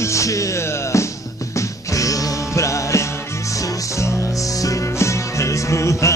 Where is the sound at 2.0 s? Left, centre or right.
Left.